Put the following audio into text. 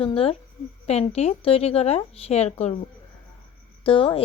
সুন্দর প্যান্টটি তৈরি করা শেয়ার করব। তো।